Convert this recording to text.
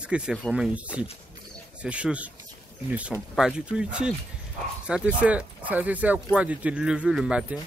Est-ce que c'est vraiment utile? Ces choses ne sont pas du tout utiles. Ça te sert à quoi de te lever le matin?